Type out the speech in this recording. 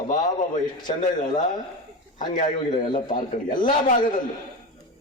ಅಬಾಬಾಬಾ ಎಷ್ಟು ಚಂದ ಇದೆ ಅಲ್ಲ, ಹಂಗೆ ಆಗಿ ಹೋಗಿದೆ ಎಲ್ಲ ಪಾರ್ಕ್ಗಳು ಎಲ್ಲ ಭಾಗದಲ್ಲೂ.